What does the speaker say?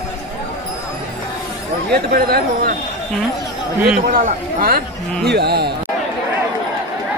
ఈత పడేదా? ఈత పడాలా? నీవా?